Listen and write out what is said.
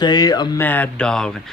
Say a mad dog.